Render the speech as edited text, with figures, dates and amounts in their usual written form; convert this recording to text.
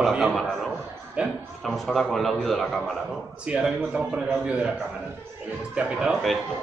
La cámara, ¿no? ¿Eh? Estamos ahora con el audio de la cámara, ¿no? Sí, ahora mismo estamos con el audio de la cámara. Porque esté petado. Perfecto.